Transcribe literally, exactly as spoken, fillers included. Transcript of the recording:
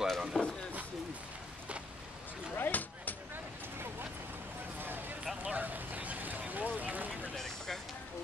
On that. Right? Not learn. Okay.